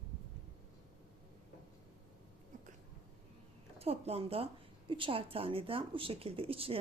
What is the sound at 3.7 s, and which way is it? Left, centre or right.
Speech, right.